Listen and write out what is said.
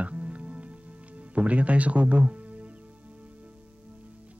Bumalik na tayo sa kubo.